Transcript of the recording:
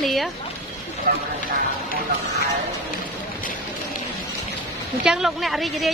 អញ្ចឹងលោកអ្នករីករាយ។